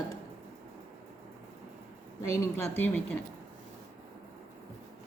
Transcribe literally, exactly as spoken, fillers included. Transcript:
Lining கிளாத்தையும் வைக்கிறேன்.